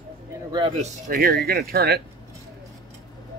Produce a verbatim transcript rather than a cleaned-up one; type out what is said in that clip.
You're gonna grab this right here. You're gonna turn it.